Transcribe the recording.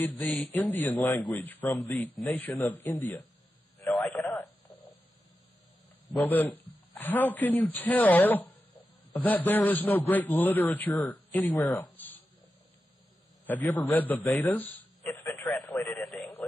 The Indian language from the nation of India? No, I cannot. Well then, how can you tell that there is no great literature anywhere else? Have you ever read the Vedas? It's been translated into English.